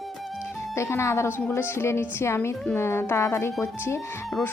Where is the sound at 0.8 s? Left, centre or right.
Left.